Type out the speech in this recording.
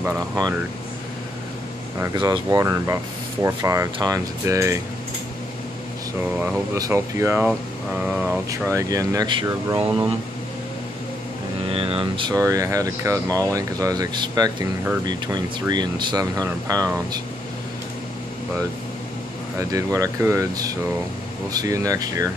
About 100, because I was watering about 4 or 5 times a day. So I hope this helped you out. I'll try again next year growing them. And I'm sorry I had to cut Molly because I was expecting her to be between 300 and 700 pounds. But I did what I could, so we'll see you next year.